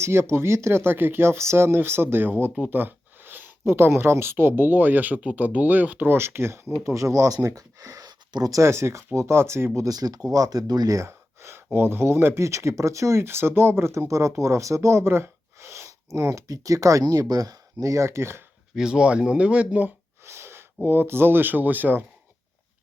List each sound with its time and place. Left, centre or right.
0.0 s speech: right
6.0 s speech: right
8.5 s speech: right
9.1 s speech: right
10.0 s speech: right
12.4 s speech: right
16.1 s speech: right
18.8 s speech: centre
20.2 s a sound: right
20.8 s speech: right